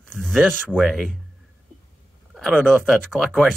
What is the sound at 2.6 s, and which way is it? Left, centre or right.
Speech, centre.